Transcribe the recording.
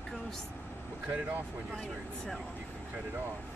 Goes Well, cut it off when you're by through. Then. itself. You can cut it off.